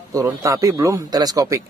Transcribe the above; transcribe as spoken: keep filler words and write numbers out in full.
Turun, tapi belum teleskopik.